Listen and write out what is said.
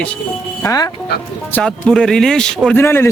হ্যাঁ, চাঁদপুরের ইলিশ, অরিজিনাল ইলিশ।